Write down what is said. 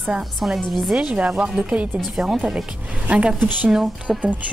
Ça, sans la diviser, je vais avoir deux qualités différentes avec un cappuccino trop onctueux.